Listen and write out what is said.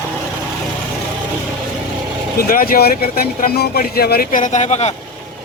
सुंदरा ज्वारी पेरत आहे मित्रांनो, बडी ज्वारी पेरत आहे बघा.